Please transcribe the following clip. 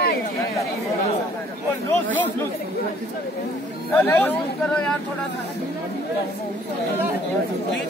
करो यार थोड़ा सा।